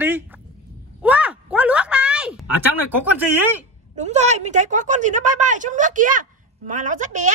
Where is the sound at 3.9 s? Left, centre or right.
Centre.